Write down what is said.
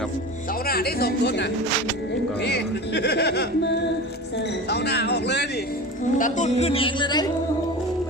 เสาหน้าได้สองต้นนะ ก็ นี่ เสาหน้าออกเลยนี่แต่ต้นขึ้นเองเลยนะ